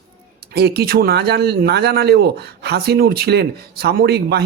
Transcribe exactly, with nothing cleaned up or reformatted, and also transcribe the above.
এ কিছু না জান না জানালেও হাসিনুর ছিলেন সামরিক বাহিনী।